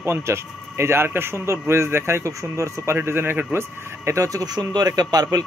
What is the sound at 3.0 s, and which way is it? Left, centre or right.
Speech, right.